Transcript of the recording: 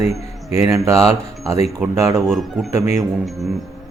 ஏனென்றால் அதை கொண்டாட ஒரு கூட்டமே உன்.